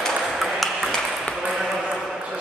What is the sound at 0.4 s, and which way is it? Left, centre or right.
Ping, centre.